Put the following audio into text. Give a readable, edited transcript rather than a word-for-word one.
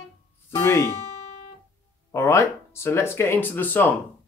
3. Alright, so let's get into the song.